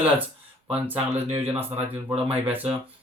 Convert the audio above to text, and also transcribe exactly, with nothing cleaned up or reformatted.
पण चांगलंच नियोजन असणार आहे तिथून पुढं महिब्याचं.